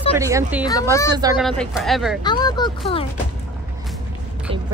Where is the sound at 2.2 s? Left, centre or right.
Centre.